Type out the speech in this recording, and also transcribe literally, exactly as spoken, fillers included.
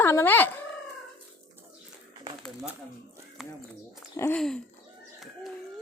ทำมาแม่ เป็นมักอันเนื้อหมู